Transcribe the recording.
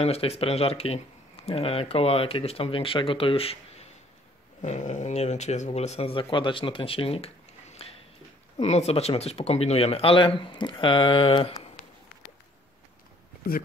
Tej sprężarki koła jakiegoś tam większego to już nie wiem, czy jest w ogóle sens zakładać na ten silnik. No zobaczymy, coś pokombinujemy, ale